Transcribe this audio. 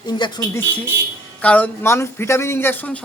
Injection দিচ্ছি, কারণ মানুষ ভিটামিন ইঞ্জেকশন।